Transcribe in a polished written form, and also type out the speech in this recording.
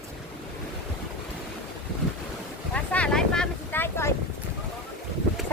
ปลาซ่าหลายปลามันสิตายจ่อย